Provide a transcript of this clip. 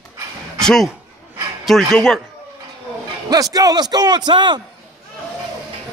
2, 3. Good work. Let's go. Let's go on time.